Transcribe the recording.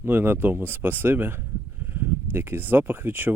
Ну і на тому спасибі. Якийсь запах відчуваю.